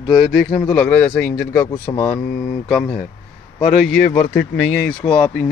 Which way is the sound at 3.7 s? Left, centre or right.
Centre.